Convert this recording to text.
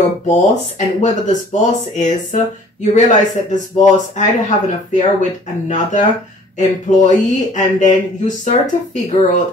Boss, and whoever this boss is, you realize that this boss either have an affair with another employee, and then you start to figure out.